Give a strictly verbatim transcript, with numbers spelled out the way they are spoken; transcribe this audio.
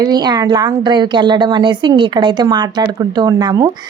Long డ్రైవ్కి వెళ్ళడం అనేసి ఇంక ఇక్కడైతే మాట్లాడుకుంటూ ఉన్నాము.